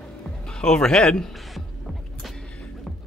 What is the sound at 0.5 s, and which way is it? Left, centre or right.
Speech, centre.